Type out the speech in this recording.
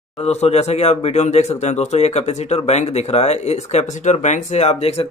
तो दोस्तों जैसा कि आप वीडियो में देख सकते हैं दोस्तों, ये कैपेसिटर बैंक दिख रहा है। इस कैपेसिटर बैंक से आप देख सकते